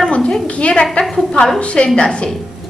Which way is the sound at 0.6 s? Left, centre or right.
Left.